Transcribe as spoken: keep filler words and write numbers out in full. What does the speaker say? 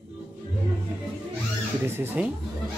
¿Quieres ese?